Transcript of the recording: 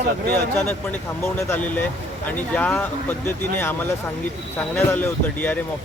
ते अचानकपणे थांबवण्यात आलेलं आहे आणि ज्या पद्धतीने आम्हाला सांगण्यात आलं होतं DRM.